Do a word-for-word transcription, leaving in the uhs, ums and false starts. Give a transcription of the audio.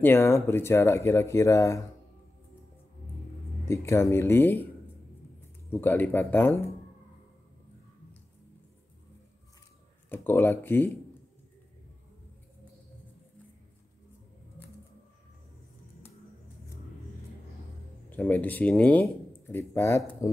Beri jarak kira-kira tiga mili, buka lipatan, tekuk lagi, sampai di sini, lipat.